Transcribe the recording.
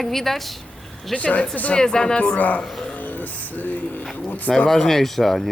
Jak widać, życie decyduje za nas. Subkultura z Woodstocka. Najważniejsza, nie?